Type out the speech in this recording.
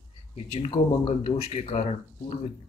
कि जिनको मंगल दोष के कारण पूर्व